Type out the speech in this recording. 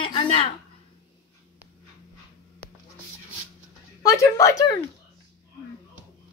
I'm out. My turn, my turn!